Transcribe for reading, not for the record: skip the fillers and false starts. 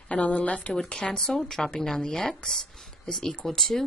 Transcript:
And on the left it would cancel, dropping down the x is equal to,